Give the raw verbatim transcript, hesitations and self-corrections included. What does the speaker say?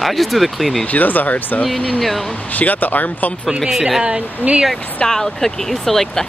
I just do the cleaning. She does the hard stuff. No, no, no. She got the arm pump from mixing We made it. A New York style cookie, so like the